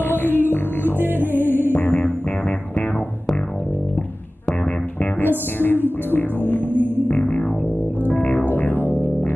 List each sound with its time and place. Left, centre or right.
0.1 s music: left
0.9 s music: right
1.7 s music: left
5.6 s music: left
7.1 s music: centre
8.5 s music: left